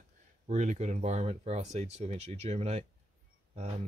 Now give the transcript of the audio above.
Really good environment for our seeds to eventually germinate.